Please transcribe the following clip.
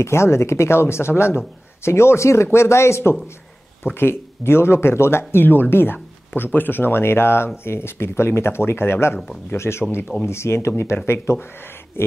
¿De qué hablas? ¿De qué pecado me estás hablando? Señor, sí, recuerda esto. Porque Dios lo perdona y lo olvida. Por supuesto, es una manera espiritual y metafórica de hablarlo. Dios es omnisciente, omniperfecto.